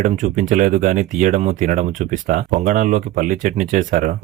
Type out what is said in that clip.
చూపించలేదు గానీ తీయడము తినడము చూపిస్తా. పొంగణాల్లోకి పల్లి చట్నీ చేశారు.